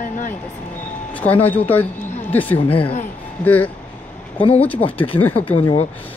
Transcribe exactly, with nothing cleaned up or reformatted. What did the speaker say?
えないですね。使えない状態ですよね。はい。で、この落ち葉って昨日や今日に。